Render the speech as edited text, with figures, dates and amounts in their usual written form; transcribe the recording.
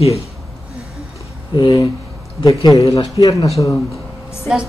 Piel. ¿De qué? ¿De las piernas o dónde? Las